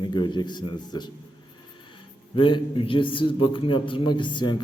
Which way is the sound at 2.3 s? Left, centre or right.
Left.